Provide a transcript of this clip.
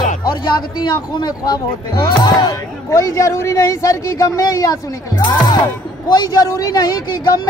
और जागती आंखों में ख्वाब होते हैं। कोई जरूरी नहीं सर कि गम में ही आंसू निकले, कोई जरूरी नहीं कि गम।